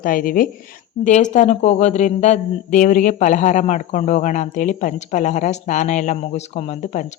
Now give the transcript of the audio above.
ಇದ್ದೀವಿ. ದೇವಸ್ಥಾನಕ್ಕೆ ಹೋಗೋದ್ರಿಂದ ದೇವರಿಗೆ ಫಲಹಾರ ಮಾಡ್ಕೊಂಡು ಹೋಗೋಣ ಅಂತೇಳಿ ಪಂಚ ಫಲಹಾರ, ಸ್ನಾನ ಎಲ್ಲ ಮುಗಿಸ್ಕೊಂಬಂದು ಪಂಚ.